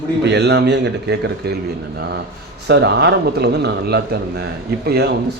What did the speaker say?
இப்போ எல்லாமே என்கிட்ட கேட்குற கேள்வி என்னென்னா, சார் ஆரம்பத்தில் வந்து நான் நல்லா தான் இருந்தேன், இப்போ ஏன் வந்து